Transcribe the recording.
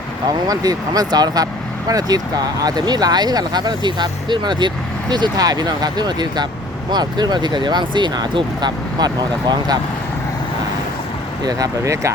ของวันที่ของวันเสาร์นะครับ วันอาทิตย์ก็อาจจะมีหลายที่กันนะครับวันอาทิตย์ครับขึ้นวันอาทิตย์ขึ้นสุดท้ายพี่น้องครับขึ้นวันอาทิตย์ครับมอดขึ้นวันอาทิตย์ก็จะว่าง4-5 ทุ่มครับฮอดหมองตะฟองครับ นี่แหละครับบรรยากาศ